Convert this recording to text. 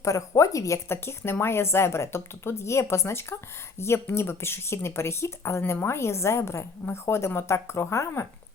Переходів, як таких, немає зебри. Тобто тут є позначка, є ніби пішохідний перехід, але немає зебри. Ми ходимо так кругами.